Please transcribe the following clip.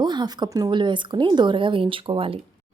Half cup నువ్వులు వేసుకుని దోరగా వేయించుకోవాలి.